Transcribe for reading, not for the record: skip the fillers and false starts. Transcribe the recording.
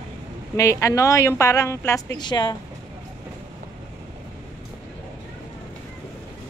May ano, yung parang plastic siya.